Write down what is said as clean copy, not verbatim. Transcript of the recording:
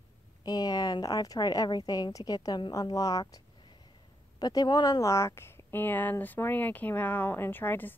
And I've tried everything to get them unlocked, but they won't unlock. And this morning I came out and tried to